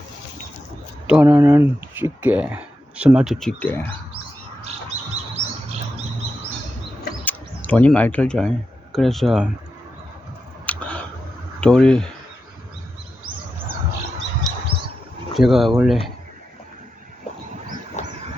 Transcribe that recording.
또 하나는 집게, 스마트 집게. 돈이 많이 들죠. 그래서 또 우리 제가 원래.